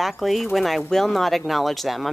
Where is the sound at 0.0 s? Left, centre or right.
Centre.